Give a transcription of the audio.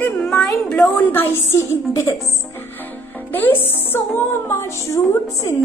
Mind blown by seeing this. There is so much roots in